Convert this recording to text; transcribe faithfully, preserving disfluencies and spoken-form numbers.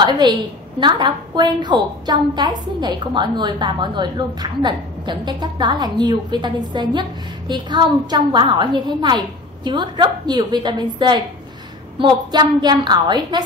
Bởi vì nó đã quen thuộc trong cái suy nghĩ của mọi người và mọi người luôn khẳng định những cái chất đó là nhiều vitamin C nhất. Thì không, trong quả ổi như thế này chứa rất nhiều vitamin C. một trăm gam ổi nó.